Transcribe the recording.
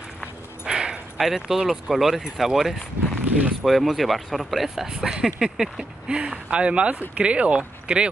Hay de todos los colores y sabores y nos podemos llevar sorpresas. Además, creo.